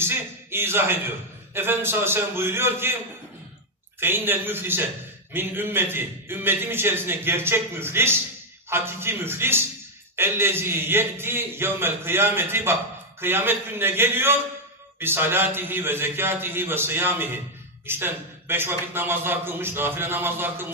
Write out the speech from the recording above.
İzah ediyor. Efendimiz sallallahu aleyhi ve sellem buyuruyor ki فَاِنَّ الْمüflise min ümmeti, ümmetim içerisinde gerçek müflis, hakiki müflis, ellezî ye'ti yevmel kıyameti, bak kıyamet gününe geliyor, bi salatihi ve zekatihi ve sıyamihi. İşte beş vakit namazlar kılmış, nafile namazlar kılmış.